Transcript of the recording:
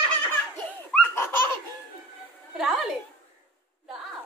రావాలి.